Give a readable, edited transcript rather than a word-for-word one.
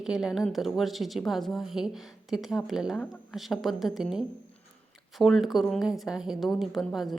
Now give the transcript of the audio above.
केल्यानंतर वरची जी बाजू आहे तिथे आपल्याला अशा पद्धतीने फोल्ड करून घ्यायचं आहे दोन्ही पण बाजू.